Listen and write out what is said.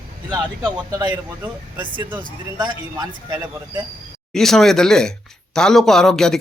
ಇಲ್ಲ ಅಧಿಕ ಒತ್ತಡ ಇರ್ಬೋದು, ಸ್ಟ್ರೆಸ್ ಇದ್ದು, ಇದರಿಂದ ಈ ಮಾನಸಿಕ ಕಾಯಿಲೆ ಬರುತ್ತೆ. ಈ ಸಮಯದಲ್ಲಿ ತಾಲೂಕು ಆರೋಗ್ಯಾಧಿಕಾರಿ.